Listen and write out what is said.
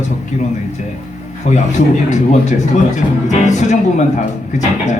적기로는 이제 거의 앞니를 두 번째. 두 번째 정도. 수중부만 다. 그쵸. 네.